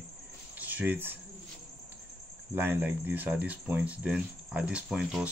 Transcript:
Straight line like this at this point, then at this point also.